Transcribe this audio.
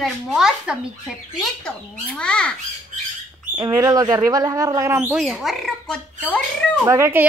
Hermoso, mi Chepito. ¡Mua! Y mira, los de arriba les agarra la gran bulla. Cotorro, cotorro. Va a creer que yo